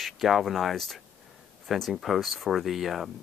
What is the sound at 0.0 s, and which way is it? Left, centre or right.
Speech, centre.